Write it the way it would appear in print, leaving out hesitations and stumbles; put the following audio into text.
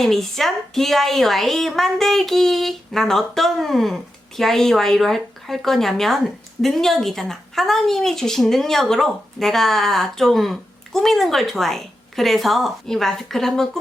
미션 DIY 만들기. 난 어떤 DIY로 할 거냐면 능력이잖아. 하나님이 주신 능력으로 내가 좀 꾸미는 걸 좋아해. 그래서 이 마스크를 한번